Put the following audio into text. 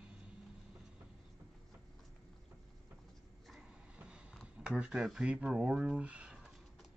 Kjerstad paper, Orioles.